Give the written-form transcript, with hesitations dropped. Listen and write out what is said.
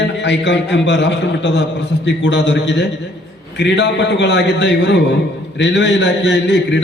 Icon ಎಂಬ ರಾಷ್ಟ್ರಮಟ್ಟದ ಪ್ರಶಸ್ತಿ ಕೂಡ ದೊರಕಿದೆ. ಕ್ರೀಡಾಪಟುಗಳಾಗಿದ್ದ ಇವರು ರೈಲ್ವೆ ಇಲಾಖೆಯಲ್ಲಿ ಕ್ರೀಡಾ.